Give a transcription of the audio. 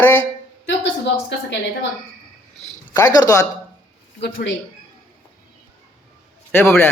अरे. तो कसं बॉक्स कसं केलाय तर बघ. काय करतो आत? गठुडे. हे बबड्या.